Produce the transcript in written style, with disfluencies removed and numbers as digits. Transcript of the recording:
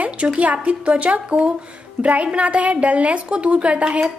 जो कि आपकी त्वचा को ब्राइट बनाता है, डलनेस को दूर करता है।